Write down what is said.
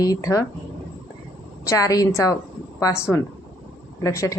इथं 4 इंचापासून लक्ष ठेवा.